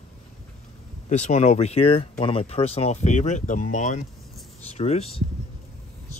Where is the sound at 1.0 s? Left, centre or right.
Left.